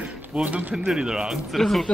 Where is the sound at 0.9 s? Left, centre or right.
Centre.